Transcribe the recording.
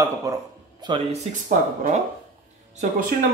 பார்க்க போகிறோம். சாரி, 6 பார்க்க போகிறோம். So question.